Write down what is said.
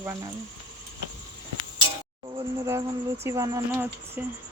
বানাবে। বন্ধুরা, এখন লুচি বানানো হচ্ছে।